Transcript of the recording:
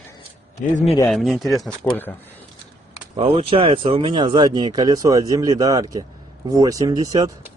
Измеряем. Мне интересно, сколько. Получается, у меня заднее колесо от земли до арки 80.